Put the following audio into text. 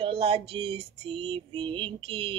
Mashola Gist TV ń kí.